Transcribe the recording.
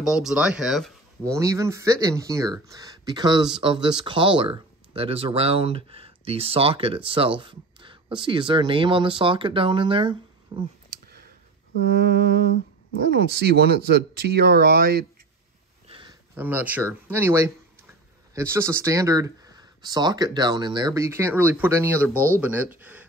Bulbs that I have won't even fit in here because of this collar that is around the socket itself. Let's see, is there a name on the socket down in there? I don't see one. It's a TRI. I'm not sure. Anyway, it's just a standard socket down in there, but you can't really put any other bulb in it.